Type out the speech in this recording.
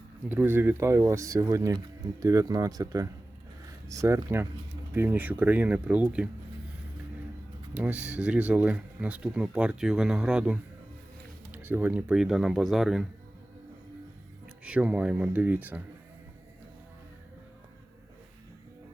Друзі, вітаю вас! Сьогодні 19 серпня, північ України, Прилуки. Ось зрізали наступну партію винограду. Сьогодні поїде на базар він. Що маємо? Дивіться.